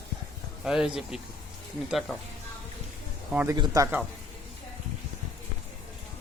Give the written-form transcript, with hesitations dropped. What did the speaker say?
এই যে পিকু, তুমি তাকাও, আমার দিকে একটু তাকাও।